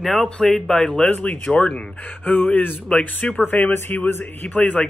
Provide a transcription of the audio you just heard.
Now played by Leslie Jordan, who is like super famous. He plays like